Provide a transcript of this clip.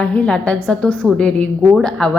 आहे. लाटांचा तो सोनेरी गोड आवाज.